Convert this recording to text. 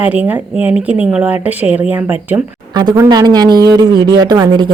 കാര്യങ്ങൾ എനിക്ക് നിങ്ങളുമായിട്ട് ഷെയർ ചെയ്യാൻ പറ്റും. അതുകൊണ്ടാണ് ഞാൻ ഈ ഒരു വീഡിയോ ആയിട്ട് വന്നിരിക്കുന്നത്.